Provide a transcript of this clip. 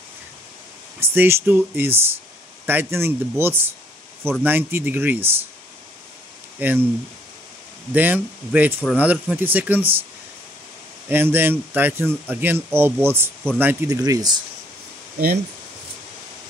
Stage 2 is tightening the bolts for 90 degrees, and then wait for another 20 seconds, and then tighten again all bolts for 90 degrees. And